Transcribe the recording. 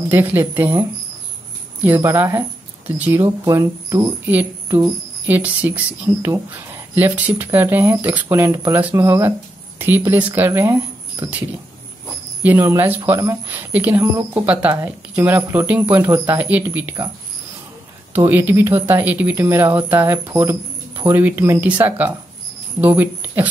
देख लेते हैं, ये बड़ा है तो 0.28286 into left shift कर रहे हैं तो एक्सपोनेंट प्लस में होगा, 3 प्लेस कर रहे हैं तो 3। ये नॉर्मलाइज फॉर्म है, लेकिन हम लोग को पता है कि जो मेरा फ्लोटिंग पॉइंट होता है 8 बिट का, तो 8 बिट होता है, 8 बिट मेरा होता है 4 बिट मेंटिसा का, 2 बिट।